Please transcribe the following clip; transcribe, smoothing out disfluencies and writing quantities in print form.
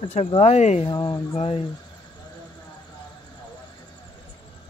अच्छा गाय, हाँ गाय।